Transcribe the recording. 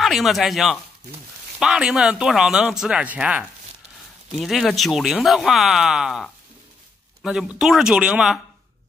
80的才行，80的多少能值点钱？你这个90的话，那就都是90吗？